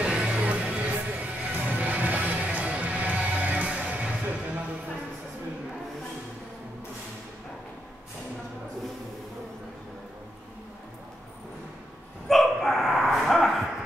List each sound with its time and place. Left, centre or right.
0.0 s music: centre
12.3 s dog: centre